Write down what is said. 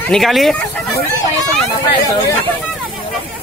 निकालिए।